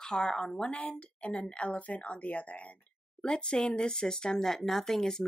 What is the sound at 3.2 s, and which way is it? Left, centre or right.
Speech, left.